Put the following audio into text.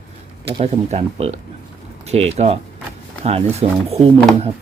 แล้วก็ทำการเปิด โอเคก็ ผ่านในส่วนของคู่มือครับ